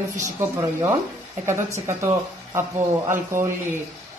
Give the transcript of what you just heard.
Είναι φυσικό προϊόν, 100% από αλκοόλη.